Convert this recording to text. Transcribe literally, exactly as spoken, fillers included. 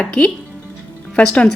ಹಾಕಿ first ಒಂದು.